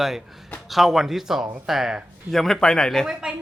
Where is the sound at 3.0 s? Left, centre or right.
Centre.